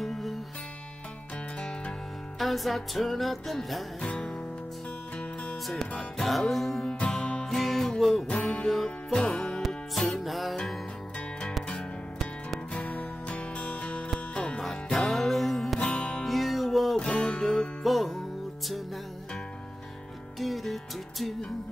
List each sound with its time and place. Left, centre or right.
0.0 s music: centre
1.6 s music: centre
2.3 s music: centre
5.1 s music: centre
5.7 s music: centre
10.5 s music: centre
12.7 s music: left
14.6 s music: centre
15.8 s music: left
16.3 s music: centre
17.0 s music: centre
20.3 s music: centre